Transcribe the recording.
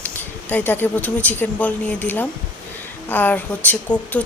তাই তাকে প্রথমে চিকেন বল নিয়ে দিলাম। আর হচ্ছে কোক তো।